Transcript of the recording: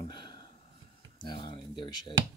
No, I don't even give a shit.